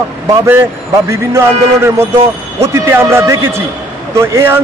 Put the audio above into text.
ভাবে বা বিভিন্ন আন্দোলনের মধ্যে অতীতে আমরা দেখেছি। তো এই।